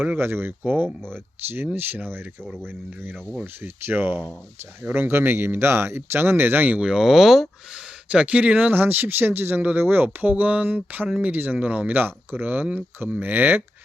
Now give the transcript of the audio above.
가지고 있고 멋진 신화가 이렇게 오르고 있는 중이라고 볼 수 있죠. 자, 이런 금액입니다. 입장은 4장이고요. 자, 길이는 한 10cm 정도 되고요. 폭은 8mm 정도 나옵니다. 그런 금맥.